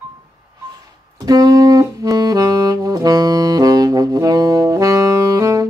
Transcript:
(no speech)